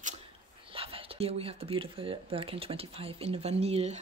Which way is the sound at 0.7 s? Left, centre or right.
Right.